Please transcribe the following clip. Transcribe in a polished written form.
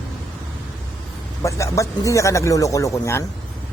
Ba't hindi ka nagluloko-loko niyan?